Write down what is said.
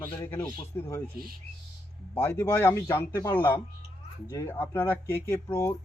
আপনাদের এখানে উপস্থিত হয়েছি। By the by, আমি জানতে পারলাম যে আপনারা কে কে প্রো।